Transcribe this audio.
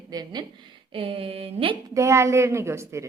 Net değerlerini gösterir.